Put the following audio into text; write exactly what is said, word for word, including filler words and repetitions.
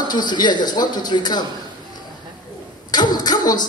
Two, three. Yeah, yes. One, two, three. Come. Come, come on.